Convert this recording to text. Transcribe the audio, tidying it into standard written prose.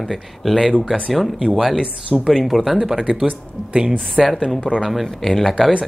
La educación igual es súper importante para que tú te inserten un programa en la cabeza.